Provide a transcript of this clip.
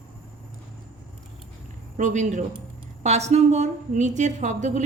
রবীন্দ্র। 5 নম্বর, নিচের শব্দগুলি।